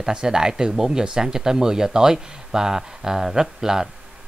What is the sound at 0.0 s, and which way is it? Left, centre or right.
Speech, centre.